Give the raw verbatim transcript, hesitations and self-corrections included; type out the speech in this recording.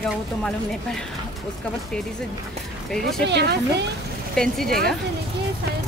वो तो मालूम नहीं, पर उसका बाद फेरी से फेरी से फिर हम लोग पेंसी जाएगा।